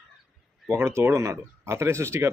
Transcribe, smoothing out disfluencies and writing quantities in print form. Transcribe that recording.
ఒకడు తోడున్నాడు, అతడే సృష్టికర్త.